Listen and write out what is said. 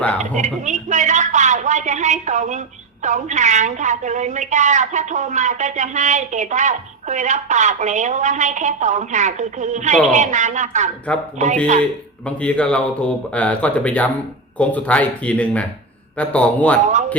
ปล่า แต่ทีนี้เคยรับปากว่าจะให้สองหางค่ะก็เลยไม่กล้า ถ้าโทรมาก็จะให้ แต่ถ้าเคยรับปากแล้วว่าให้แค่สองหางคือให้แค่นั้นนะคะ ครับบางทีก็เราโทรก็จะไปย้ำโค้งสุดท้ายอีกทีหนึ่งนะถ้าต่องวด